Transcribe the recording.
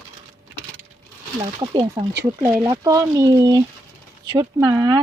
เราก็เปลี่ยน2ชุดเลย แล้วก็มี ชุดม้า